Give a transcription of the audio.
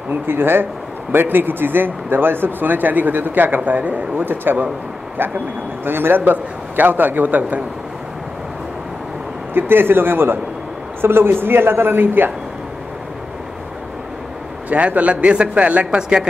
उनकी जो है बैठने की चीज़ें, दरवाजे सब सोने चांदी के होते, तो क्या करता है? अरे वो अच्छा बाबा क्या करने का तो ये मिला बस क्या होता है, क्या होता है। कितने ऐसे लोग हैं बोला सब लोग, इसलिए अल्लाह ताला नहीं किया। चाहे तो अल्लाह दे सकता है, अल्लाह के पास क्या।